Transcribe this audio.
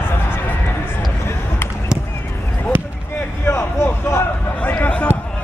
Bolsa de quem aqui, ó? Bolsa, ó. Vai caçar.